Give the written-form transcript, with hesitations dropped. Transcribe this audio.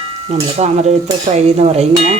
നമ്മൾ താമര വിത്ത് ഫ്രൈ എന്ന് പറയും. ഇങ്ങനെ.